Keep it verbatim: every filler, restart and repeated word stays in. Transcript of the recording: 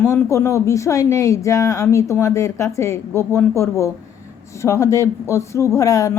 এমন কোনো বিষয় নেই যা আমি তোমাদের কাছে গোপন করব। সহদেব অশ্রুভরা।